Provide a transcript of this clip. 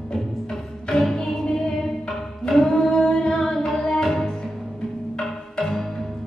Drinking beer, moon on the left.